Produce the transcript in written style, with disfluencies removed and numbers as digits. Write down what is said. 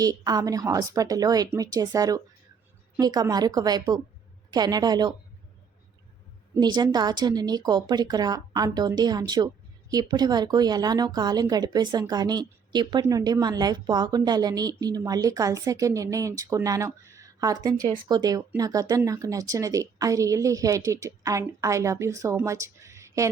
ఆమెను హాస్పిటల్లో అడ్మిట్ చేశారు. ఇక మరొక వైపు కెనడాలో నిజం దాచానని కోప్పడికరా అంటోంది అంశు. ఇప్పటి వరకు ఎలానో కాలం గడిపేశాం, కానీ ఇప్పటి నుండి మన లైఫ్ బాగుండాలని నేను మళ్ళీ కలిసాకే నిర్ణయించుకున్నాను. అర్థం చేసుకో దేవ్, నా గతం నాకు నచ్చినది. I really hate it and I love you so much.